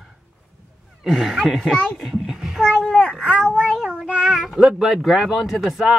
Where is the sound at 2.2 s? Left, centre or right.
Centre.